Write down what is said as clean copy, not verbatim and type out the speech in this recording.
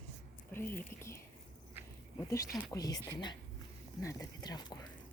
Привітики. Будеш травку їсти? На тобі травку.